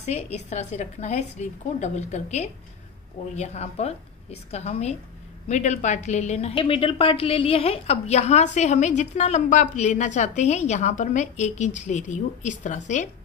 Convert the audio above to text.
से इस तरह से रखना है स्लीव को डबल करके, और यहाँ पर इसका हमें मिडल पार्ट ले लेना है। मिडल पार्ट ले लिया है। अब यहाँ से हमें जितना लंबा आप लेना चाहते हैं, यहाँ पर मैं 1 इंच ले रही हूँ इस तरह से।